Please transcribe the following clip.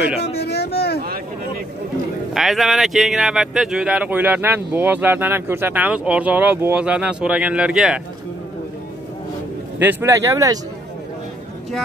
Qo'ylar. Azizlar, mana keyingi navbatda jo'ydari qo'ylardan, bo'g'ozlardan ham ko'rsatamiz. Arzonroq bo'g'ozlardan so'raganlarga. Nech pul aka bular?